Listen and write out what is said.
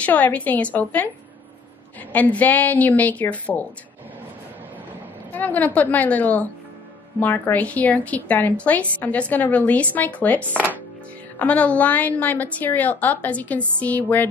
Sure everything is open, and then you make your fold. And I'm going to put my little mark right here and keep that in place. I'm just going to release my clips. I'm going to line my material up, as you can see where